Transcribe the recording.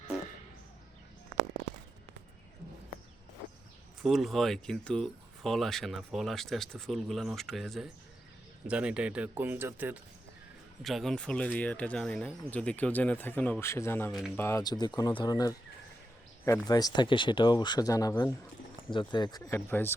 ফুল হয় কিন্তু ফল আসে না, ফল আসতে আসতে ফুলগুলো নষ্ট হয়ে যায়। জানি এটা কোন জাতের ড্রাগন ফলের ইয়ে, এটা জানি না। যদি কেউ জেনে থাকেন অবশ্যই জানাবেন, বা যদি কোনো ধরনের অ্যাডভাইস থাকে সেটাও অবশ্যই জানাবেন, যাতে অ্যাডভাইস।